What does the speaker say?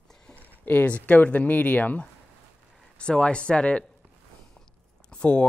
is go to the medium. So I set it for